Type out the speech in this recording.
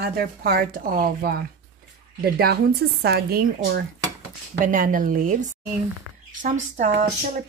Other part of the dahon sa saging or banana leaves. Some stuff.